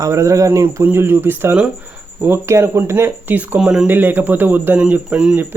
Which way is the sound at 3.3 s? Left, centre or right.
Right.